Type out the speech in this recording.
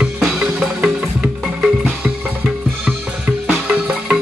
(no speech)